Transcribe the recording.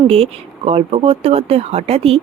গল্প করতে করতে হঠাৎই।